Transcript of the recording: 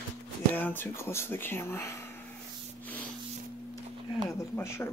Yeah, I'm too close to the camera. Yeah, look at my shirt.